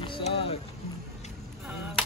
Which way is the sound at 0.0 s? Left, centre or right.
Centre.